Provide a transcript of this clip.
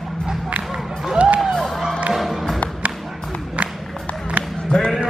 There.